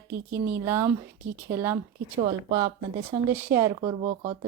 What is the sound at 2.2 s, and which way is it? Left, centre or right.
Speech, centre.